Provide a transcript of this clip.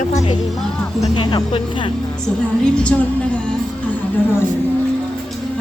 โอเคขอบคุณค่ะ สวนอาหารริมชนนะคะ อาหารอร่อย